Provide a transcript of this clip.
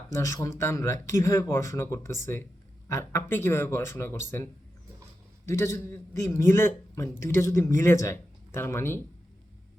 আপনার সন্তানরা কিভাবে পড়াশোনা করতেছে আর আপনি কিভাবে পড়াশোনা করছেন, দুইটা যদি মিলে যায়, তার মানে।